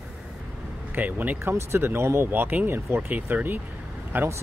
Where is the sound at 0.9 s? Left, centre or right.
Right.